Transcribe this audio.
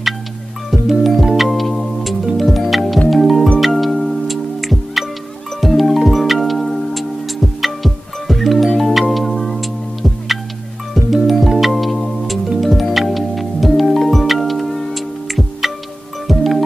(no speech)